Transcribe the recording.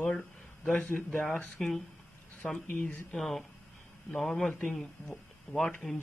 Guys, they're asking some easy normal thing, what.